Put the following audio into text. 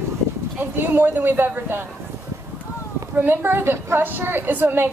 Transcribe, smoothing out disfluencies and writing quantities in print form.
And do more than we've ever done. Remember that pressure is what makes